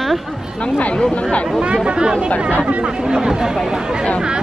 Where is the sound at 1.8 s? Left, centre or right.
Right.